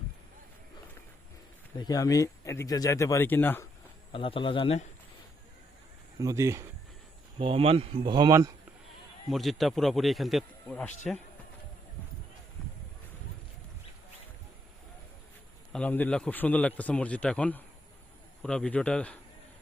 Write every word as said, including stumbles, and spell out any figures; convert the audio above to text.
দেখি আমি এদিক দিয়ে যাইতে পারি কি না, আল্লাহ তাআলা জানে। নদী বহমান বহমান মসজিদটা পুরোপুরি এখান থেকে আসছে। আলহামদুলিল্লাহ, খুব সুন্দর লাগতেছে মসজিদটা এখন। পুরো ভিডিওটা।